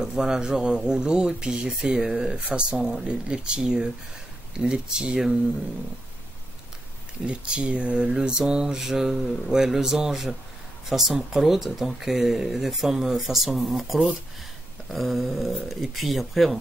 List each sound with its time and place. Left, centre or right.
0.0 s mantra: centre
2.8 s mantra: centre
7.2 s mantra: right
10.9 s speech: centre